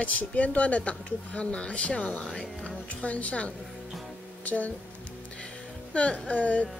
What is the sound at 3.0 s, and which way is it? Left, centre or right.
Speech, left.